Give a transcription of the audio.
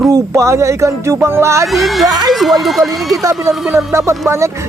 Rupanya ikan cupang lagi guys. Waduh, kali ini kita benar-benar dapat banyak.